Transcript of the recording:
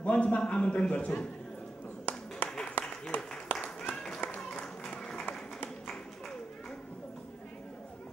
मञ्चमा आमन्त्रण गर्छु।